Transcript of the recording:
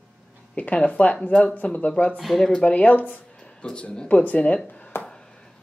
It kind of flattens out some of the ruts that everybody else Puts in it. puts in it.